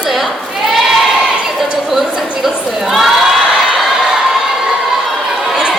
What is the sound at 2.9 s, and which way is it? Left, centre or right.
Crowd, centre.